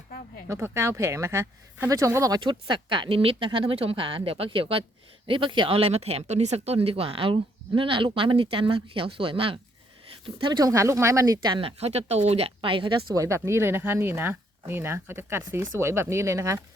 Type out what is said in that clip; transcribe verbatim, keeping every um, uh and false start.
เก้าแผง นพเก้าแผงนะคะท่านผู้ชมก็บอกว่าชุดสักกะนิมิตนะคะท่านผู้ชมค่ะเดี๋ยวป้าเขียวก็เอ้ยป้าเขียวเอาอะไรมาแถมต้นนี้สักต้นดีกว่าเอานั่นน่ะลูกไม้มณีจันทร์มาป้าเขียวสวยมาก ท่านผู้ชมค่ะลูกไม้มณีจันทร์อ่ะเขาจะโตใหญ่ไปเขาจะสวยแบบนี้เลยนะคะ นี่นะนี่นะเขาจะกัดสีสวยแบบนี้เลยนะคะ